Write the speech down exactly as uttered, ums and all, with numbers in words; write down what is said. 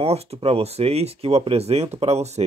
Mostro para vocês, que eu apresento para vocês.